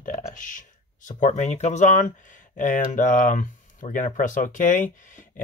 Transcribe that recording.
Dash. Support menu comes on, and we're going to press OK.